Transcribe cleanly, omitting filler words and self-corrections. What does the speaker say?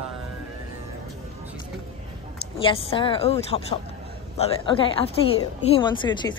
Yes, sir. Oh, Topshop. Love it. Okay, after you. He wants to go cheesecake.